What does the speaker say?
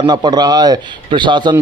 करना पड़ रहा है। प्रशासन।